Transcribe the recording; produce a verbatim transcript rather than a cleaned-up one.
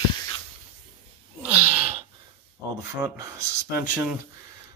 All the front suspension.